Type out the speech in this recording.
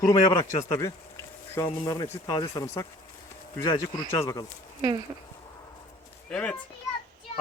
Kurumaya bırakacağız tabi. Şu an bunların hepsi taze sarımsak. Güzelce kurutacağız bakalım. Evet.